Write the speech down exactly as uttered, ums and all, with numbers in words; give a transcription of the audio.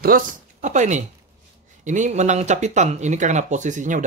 Terus apa ini? Ini menang capitan. Ini karena posisinya udah.